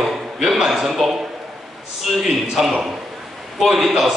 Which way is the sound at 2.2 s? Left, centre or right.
Centre.